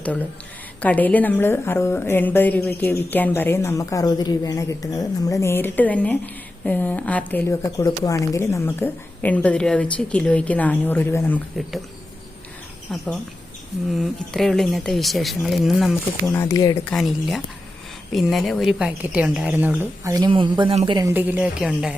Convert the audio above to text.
കടയിൽ നമ്മൾ 80 രൂപയ്ക്ക് വിൽക്കാൻ പറയും, നമുക്ക് 60 രൂപയാണ് കിട്ടുന്നത്. നമ്മൾ നേരിട്ട് തന്നെ ആർക്കെങ്കിലുമൊക്കെ കൊടുക്കുവാണെങ്കിൽ നമുക്ക് 80 രൂപ വെച്ച് കിലോയ്ക്ക് 400 രൂപ നമുക്ക് കിട്ടും. അപ്പോൾ ഇത്രയേ ഉള്ളൂ ഇന്നത്തെ വിശേഷങ്ങൾ. ഇന്നും നമുക്ക് കൂണധികം എടുക്കാനില്ല. ഇന്നലെ ഒരു പാക്കറ്റേ ഉണ്ടായിരുന്നുള്ളൂ. അതിന് മുമ്പ് നമുക്ക് 2 കിലോ ഒക്കെ ഉണ്ടായിരുന്നു.